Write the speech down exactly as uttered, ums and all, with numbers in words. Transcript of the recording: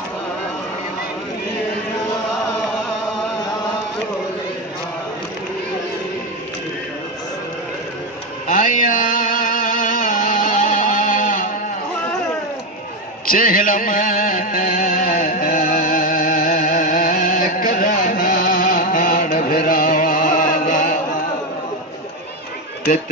आया चेहलम कराड़।